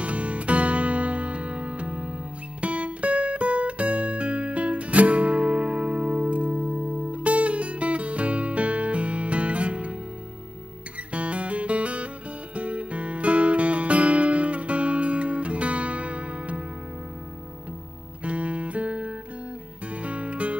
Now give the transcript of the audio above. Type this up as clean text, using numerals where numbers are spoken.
(no speech)